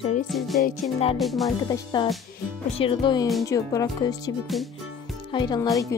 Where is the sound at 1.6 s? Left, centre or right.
Centre.